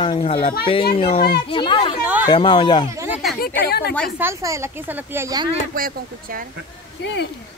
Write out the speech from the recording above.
Jalapeño. Se llamaban ya. Pero como hay salsa de la que hizo la tía Yane, se puede con cuchara. Sí.